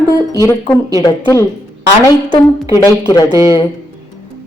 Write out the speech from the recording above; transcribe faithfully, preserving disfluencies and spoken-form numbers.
அன்பு இருக்கும் இடத்தில் அனைத்தும் கிடைக்கிறது.